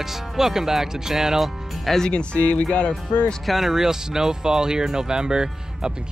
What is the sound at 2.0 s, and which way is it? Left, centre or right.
Speech, left.